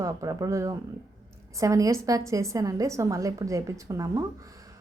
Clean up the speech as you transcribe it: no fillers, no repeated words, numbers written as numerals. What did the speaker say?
అప్పుడప్పుడు 7 years back చేశానండి. So మళ్ళీ ఇప్పుడు చేయించుకున్నాము.